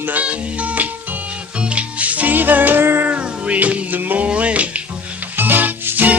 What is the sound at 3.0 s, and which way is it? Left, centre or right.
Music, right.